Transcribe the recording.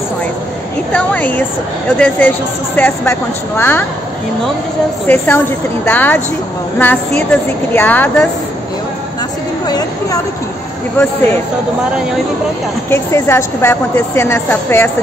Então é isso. Eu desejo sucesso, vai continuar. Em nome de Jesus. Vocês são de Trindade, nascidas e criadas. Eu nasci em Goiânia e criada aqui. E você? Eu sou do Maranhão e vim pra cá. O que vocês acham que vai acontecer nessa festa?